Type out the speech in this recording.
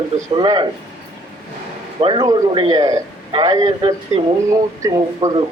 என்று சொன்னால், வள்ளுவனுடைய 1330